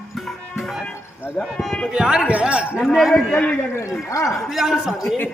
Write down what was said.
ராஜா, உங்களுக்கு யாருங்க? என்னவே கேள்வி கேட்கிறேன். இது யாரு சாமி?